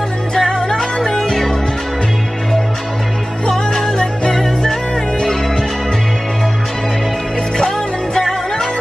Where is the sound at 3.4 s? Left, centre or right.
Centre.